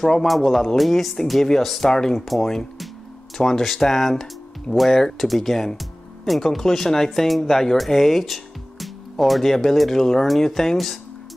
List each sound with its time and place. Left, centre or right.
0.0 s speech: centre
0.3 s speech: centre
1.8 s speech: centre
2.1 s speech: centre
3.3 s speech: centre
5.8 s music: centre
6.4 s speech: centre